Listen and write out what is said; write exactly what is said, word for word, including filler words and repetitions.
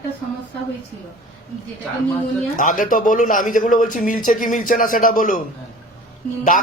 একটা সমস্যা হয়েছিল, যেটাকে নিউমোনিয়া। আগে তো বলুন, আমি যেগুলো বলছি মিলছে কি মিলছে না সেটা বলুন। নিউমোনিয়া।